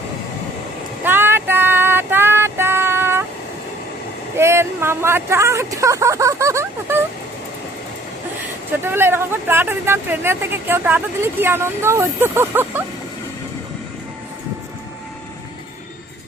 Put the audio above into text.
Tata tata train মামা tata. ছোটবেলায় এরকম করে টাটা দিতাম ট্রেনের থেকে, কেউ টাটা দিলে কি আনন্দ হতো।